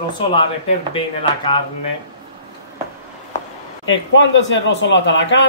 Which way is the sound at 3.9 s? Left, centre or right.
Left.